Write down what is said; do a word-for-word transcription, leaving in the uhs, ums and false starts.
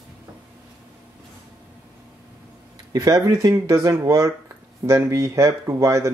If everything doesn't work, then we have to buy the